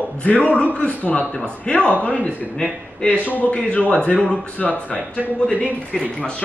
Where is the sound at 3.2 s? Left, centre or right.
Left.